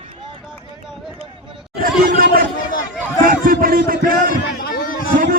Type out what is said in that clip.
3 নম্বর jersey পরিহিত player.